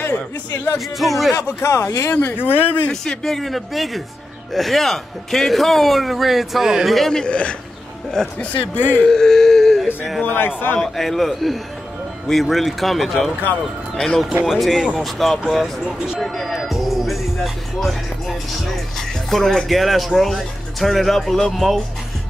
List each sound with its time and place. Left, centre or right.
0.7 s speech: centre
1.3 s speech: left
2.3 s speech: left
2.9 s speech: centre
7.2 s speech: left
8.4 s speech: left
9.0 s speech: centre
10.2 s speech: left
10.8 s speech: centre
13.9 s speech: centre
14.4 s speech: centre
16.2 s music: centre
18.9 s speech: centre